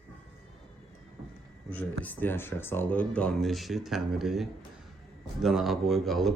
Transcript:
Uje istəyən şəxs alıb, dalneyşi, təmiri, bir dənə aboyu qalıb.